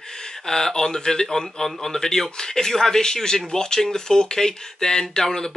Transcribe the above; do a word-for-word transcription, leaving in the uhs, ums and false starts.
Uh, on the on, on, on the video. If you have issues in watching the four K, then down on the